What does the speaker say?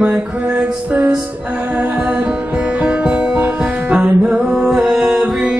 My Craigslist ad. I know every